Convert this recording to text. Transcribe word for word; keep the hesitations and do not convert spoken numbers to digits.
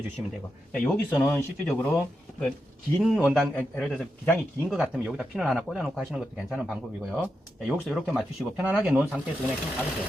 주시면 되고, 여기서는 실질적으로 그 긴 원단, 예를 들어서 기장이 긴 것 같으면 여기다 핀을 하나 꽂아 놓고 하시는 것도 괜찮은 방법이고요. 여기서 이렇게 맞추시고 편안하게 놓은 상태에서 그냥 쭉 가도 돼요.